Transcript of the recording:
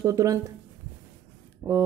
तुरंत। और।